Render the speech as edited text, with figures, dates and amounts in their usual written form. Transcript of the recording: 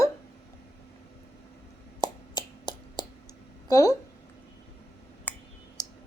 করো।